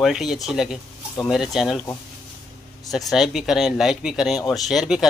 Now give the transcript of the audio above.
Quality अच्छी लगे तो मेरे चैनल को सब्सक्राइब भी करें, लाइक भी करें और शेयर भी करें।